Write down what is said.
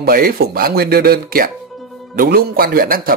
Ấy Phùng Bá Nguyên đưa đơn kiện. Đúng lúc quan huyện đang thẩm.